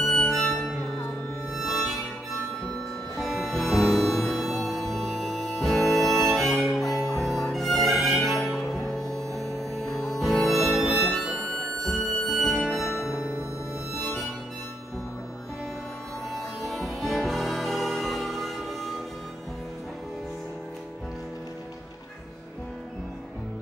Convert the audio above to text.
(no speech)